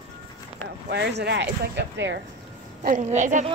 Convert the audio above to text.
Oh, where is it at? It's like up there. Is that the